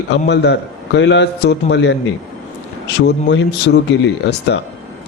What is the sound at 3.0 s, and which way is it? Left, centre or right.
Speech, left.